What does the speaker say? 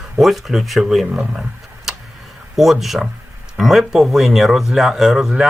Ось ключовий момент. Отже, ми повинні розглянути.